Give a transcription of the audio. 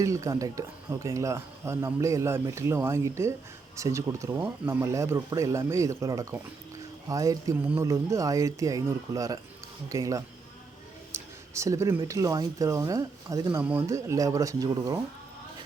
Material contract, ஓகேங்களா? அது நம்மளே எல்லா மெட்டீரியலும் வாங்கிட்டு செஞ்சு கொடுத்துருவோம். நம்ம லேபர் உட்பட எல்லாமே இதுக்குள்ளே நடக்கும். 1300லேருந்து 1500க்குள்ளார, ஓகேங்களா? சில பேர் மெட்டீரியல் வாங்கி தருவாங்க, அதுக்கு நம்ம வந்து லேபராக செஞ்சு கொடுக்குறோம்.